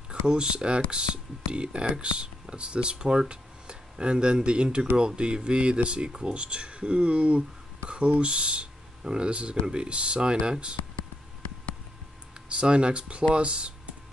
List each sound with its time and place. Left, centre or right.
0.1 s speech: centre
12.4 s speech: right